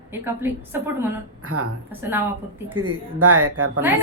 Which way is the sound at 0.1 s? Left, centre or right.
Centre.